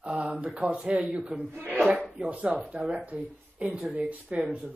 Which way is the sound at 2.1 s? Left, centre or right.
Right.